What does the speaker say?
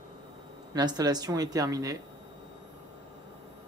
L'installation est terminée.